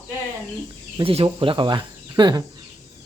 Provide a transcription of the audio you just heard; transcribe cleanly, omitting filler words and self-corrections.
แก่น มันสิสุกพู้นแหล้วเขาว่า